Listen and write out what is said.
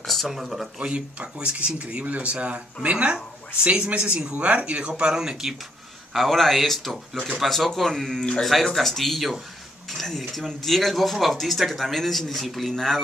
Que son más baratos. Oye, Paco, es que es increíble, o sea, Mena, 6 meses sin jugar y dejó parar un equipo. Ahora esto, lo que pasó con Jairo Castillo, que la directiva, llega el Bofo Bautista, que también es indisciplinado.